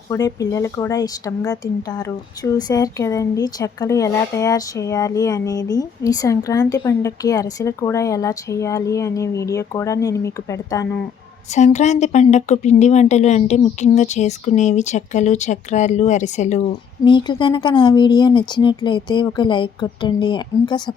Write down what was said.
అప్పుడే పిల్లలు కూడా ఇష్టంగా తింటారు. చూశారు కదండి చెక్కలు ఎలా తయారు చేయాలి అనేది. ఈ సంక్రాంతి పండుగకి అరిసెలు కూడా ఎలా చేయాలి అనే వీడియో కూడా నేను మీకు పెడతాను. సంక్రాంతి పండగకు పిండి వంటలు అంటే ముఖ్యంగా చేసుకునేవి చెక్కలు, చక్రాలు, అరిసెలు. మీకు కనుక నా వీడియో నచ్చినట్లయితే ఒక లైక్ కొట్టండి. ఇంకా.